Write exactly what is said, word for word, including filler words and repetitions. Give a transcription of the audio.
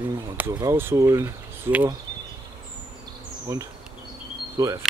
Und so rausholen. So. Und so öffnen.